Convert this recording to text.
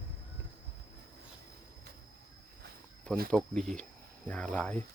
ฝนตกดีหญ้าหลาย